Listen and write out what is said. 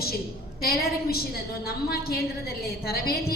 Tailoring ಮಿಷಿನನ್ನು ನಮ್ಮ ಕೇಂದ್ರದಲ್ಲೇ ತರಬೇತಿ.